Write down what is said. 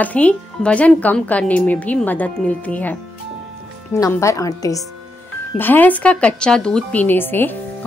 साथ ही वजन कम करने में भी मदद मिलती है। नंबर 38, भैंस का कच्चा दूध पीने से।